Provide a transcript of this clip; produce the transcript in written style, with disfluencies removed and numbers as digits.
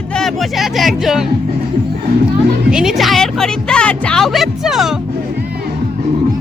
বসে আছে একজন, ইনি চায়ের খরিদ্দার। চাও বেচছো?